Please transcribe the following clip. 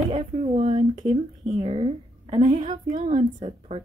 Hi everyone, Kim here, and I have Young on set for.